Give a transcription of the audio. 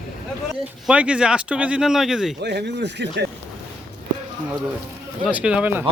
কয় KG? 8 KG না 9 KG? 10 KG হবে না।